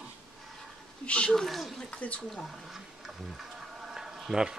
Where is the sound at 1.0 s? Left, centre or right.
Left.